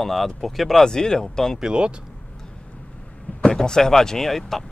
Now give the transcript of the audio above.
Porque Brasília, o plano piloto, é conservadinho, aí tá.